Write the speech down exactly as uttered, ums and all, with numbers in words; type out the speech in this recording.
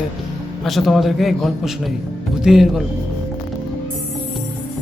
আসো তোমাদেরকে গল্প শোনাই, ভূতের গল্প।